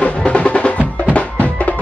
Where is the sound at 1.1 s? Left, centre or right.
Left.